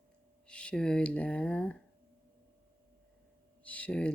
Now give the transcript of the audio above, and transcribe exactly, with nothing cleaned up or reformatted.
Şöyle. Şöyle.